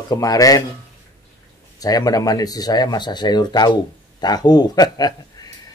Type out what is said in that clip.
Kemarin saya menemani istri saya masak sayur tahu.